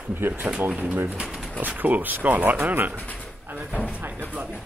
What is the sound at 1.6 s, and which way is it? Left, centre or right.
Speech, right.